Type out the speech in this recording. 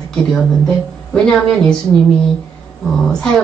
듣게 되었는데, 왜냐하면 예수님이 사역